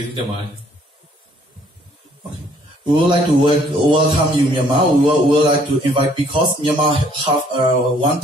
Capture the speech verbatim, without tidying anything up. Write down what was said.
ဇူးတင်ပါတယ် We would like to work, welcome you, Myanmar. We would, we would like to invite because Myanmar have uh, one.